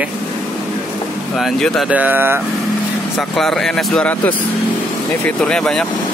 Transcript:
Lanjut ada saklar NS200. Ini fiturnya banyak.